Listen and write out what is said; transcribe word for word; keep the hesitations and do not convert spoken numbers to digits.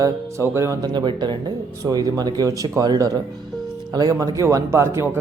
సౌకర్యవంతంగా పెట్టారండి. సో ఇది మనకి వచ్చి కారిడార్. అలాగే మనకి వన్ పార్కింగ్ ఒక.